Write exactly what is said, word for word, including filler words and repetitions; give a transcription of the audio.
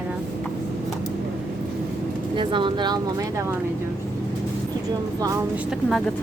Ne zamandır almamaya devam ediyoruz. Sucuğumuzu almıştık. Nugget.